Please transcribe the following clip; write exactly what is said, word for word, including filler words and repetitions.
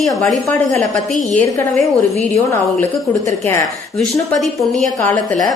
வழிபாடுகளை பத்தி ஏற்கனவே ஒரு வீடியோ நான் உங்களுக்கு கொடுத்திருக்கேன். விஷ்ணுபதி புண்ணிய காலத்துல.